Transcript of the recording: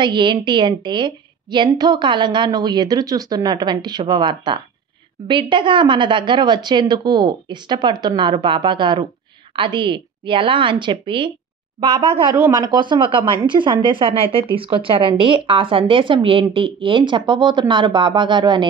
ఏంటి అంటే, ఎంతో కాలంగా నువ్వు ఎదురు చూస్తున్నటువంటి శుభవార్త. బిడ్డగా మన దగ్గర వచ్చేందుకు ఇష్టపడుతున్నారు బాబాగారు. అది ఎలా అని చెప్పి బాబాగారు మన కోసం ఒక మంచి సందేశాన్ని అయితే తీసుకొచ్చారండి. ఆ సందేశం ఏంటి, ఏం చెప్పబోతున్నారు బాబాగారు అనే.